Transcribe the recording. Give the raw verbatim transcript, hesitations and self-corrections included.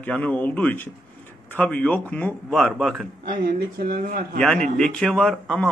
Yanığı olduğu için. Tabi yok mu? Var bakın. Aynen, lekeler var hala. Yani leke var ama.